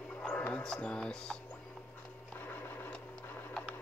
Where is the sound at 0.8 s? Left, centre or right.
Centre.